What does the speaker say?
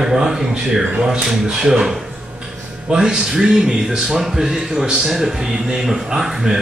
Rocking chair watching the show. While he's dreamy, this one particular centipede named of Achmed